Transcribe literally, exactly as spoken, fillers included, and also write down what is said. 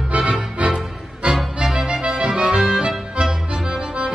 (no speech)